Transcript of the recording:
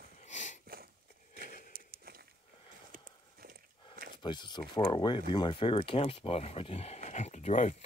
This place is so far away, it'd be my favorite camp spot if I didn't have to drive